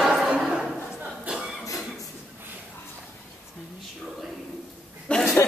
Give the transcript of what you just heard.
Shirlene.